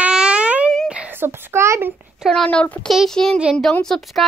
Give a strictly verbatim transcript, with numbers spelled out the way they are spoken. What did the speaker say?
And subscribe and turn on notifications and don't subscribe.